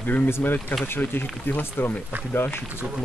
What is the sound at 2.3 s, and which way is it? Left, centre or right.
Speech, left.